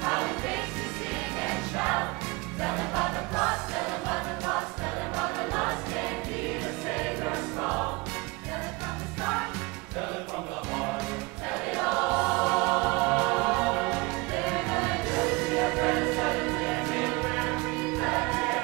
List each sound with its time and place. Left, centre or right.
0.0 s music: centre
2.6 s choir: centre
9.2 s music: centre
10.7 s music: centre